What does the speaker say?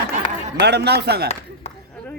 Madam, नाव सांगा.